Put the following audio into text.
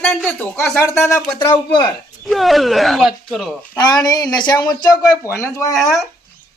તે ધોકા સાડતા હતા પતરા ઉપર. શું વાત કરો? તાણી નશામાં ચો કોઈ ફોન જ હોય, હા.